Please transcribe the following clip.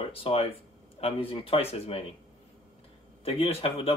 So I'm using twice as many. The gears have a